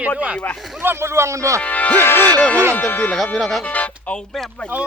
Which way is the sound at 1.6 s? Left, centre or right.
Left.